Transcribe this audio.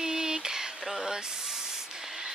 Terus.